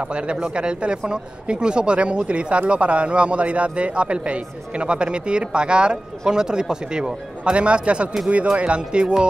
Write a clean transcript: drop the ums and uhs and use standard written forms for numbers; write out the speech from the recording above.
Poder desbloquear el teléfono, incluso podremos utilizarlo para la nueva modalidad de Apple Pay, que nos va a permitir pagar con nuestro dispositivo. Además, ya se ha sustituido el antiguo